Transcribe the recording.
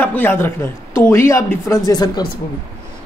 आपको याद रखना है, तो ही आप डिफरेंशिएशन कर सकोगे।